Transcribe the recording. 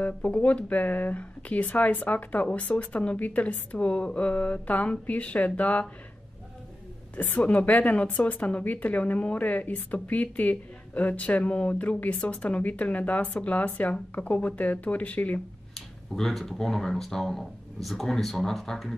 Pogodbe, ki izhaja iz akta o soustanoviteljstvu, tam piše, da nobeden od soustanoviteljev ne more izstopiti, če mu drugi soustanovitelj ne da soglasja. Kako boste to rešili? Poglejte, popolnoma enostavno. Zakoni so nad takimi.